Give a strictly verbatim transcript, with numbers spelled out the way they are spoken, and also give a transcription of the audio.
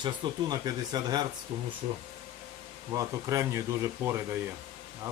Частоту на п'ятдесят герц, тому що багато кремнію дуже пори дає.